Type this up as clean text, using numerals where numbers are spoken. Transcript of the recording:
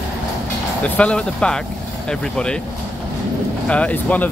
The fellow at the back, everybody, is one of